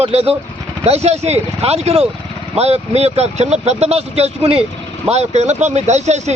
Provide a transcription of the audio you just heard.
లేదు. దయచేసి స్థానికులు మీ యొక్క చిన్న పెద్ద మనసు చేసుకుని మా యొక్క విన్నపం మీ దయచేసి.